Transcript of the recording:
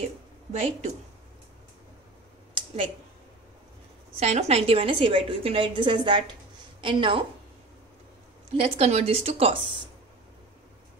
By 2, like sine of 90 minus A by 2. You can write this as that. And now let's convert this to cos.